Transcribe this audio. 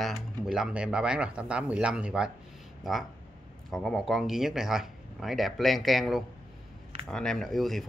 15 thì em đã bán rồi, 88 15 thì vậy. Đó, còn có một con duy nhất này thôi, máy đẹp len keng luôn. Đó, anh em nào yêu thì.